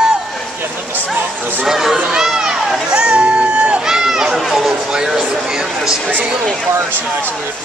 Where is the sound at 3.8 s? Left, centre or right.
Centre.